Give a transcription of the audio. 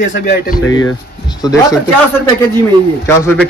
ये सभी आइटम सही है। तो देख सकते हैं 400 रुपए केजी में ये। 400 रुपए।